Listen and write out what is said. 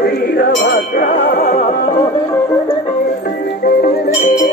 Veerabhadra.